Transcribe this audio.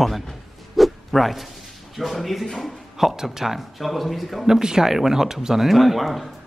On then. Right. Do you want some music on? Hot tub time. Shall I put some music on? No, because you can't hear it when hot tub's on anyway. Loud.